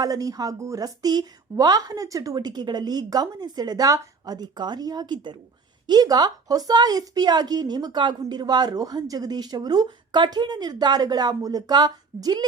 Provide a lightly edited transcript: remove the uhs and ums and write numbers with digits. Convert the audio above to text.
ಚಾಲನೆ ಹಾಗೂ ರಸ್ತೆ ವಾಹನ ಚಟುವಟಿಕೆಗಳಲ್ಲಿ ಗಮನ ಸೆಳೆದ ಅಧಿಕಾರಿಯಾಗಿದ್ದರು. ಈಗ ಹೊಸ ಎಸ್ಪಿಯಾಗಿ ನೇಮಕಗೊಂಡಿರುವ ರೋಹನ್ ಜಗದೀಶ್ ಅವರು ಕಠಿಣ ನಿರ್ಧಾರಗಳ ಮೂಲಕ ಜಿಲ್ಲೆ.